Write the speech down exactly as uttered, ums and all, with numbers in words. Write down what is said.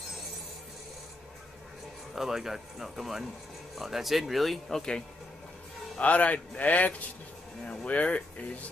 Oh my god, no, come on. Oh, that's it, really? Okay. Alright, next. Now, where is